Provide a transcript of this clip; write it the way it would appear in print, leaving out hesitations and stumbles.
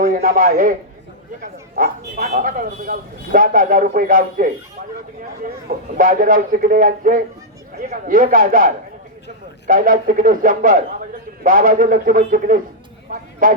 इनाम आहे. 7,000 रुपये गावचे. बाजीराव चिकणे यांचे 1000, कैलास चिकणे 100, बाबाजी लक्ष्मण चिकणे.